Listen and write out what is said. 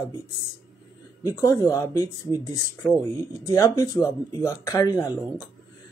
Habits. Because your habits will destroy the habit you are carrying along.